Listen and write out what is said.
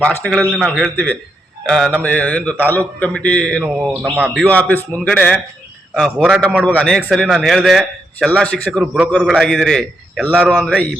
ಭಾಷಣಗಳಲ್ಲಿ ನಾವು ಹೇಳ್ತೀವಿ, ನಮ್ಮ ಒಂದು ತಾಲೂಕು ಕಮಿಟಿ ಏನು ನಮ್ಮ BO office ಮುಂದ್ಗಡೆ ಹೋರಾಟ ಮಾಡುವಾಗ ಅನೇಕ ಸಲ ನಾನು ಹೇಳಿದೆ, ಎಲ್ಲ ಶಿಕ್ಷಕರು ಬ್ರೋಕರ್ಗಳಾಗಿದ್ದೀರಿ ಎಲ್ಲರೂ ಅಂದರೆ ಈ.